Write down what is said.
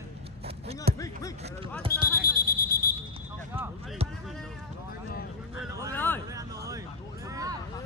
Mình ơi, mình.